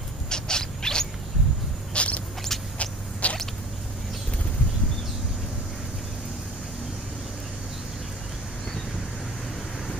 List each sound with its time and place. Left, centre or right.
0.3 s mechanisms: left
2.0 s rodents: left
2.8 s a sound: left